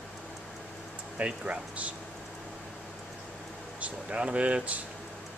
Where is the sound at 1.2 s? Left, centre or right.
Right.